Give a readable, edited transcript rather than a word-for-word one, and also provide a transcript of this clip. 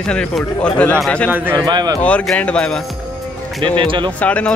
Report और presentation और grand viva देते हैं। चलो 9:30।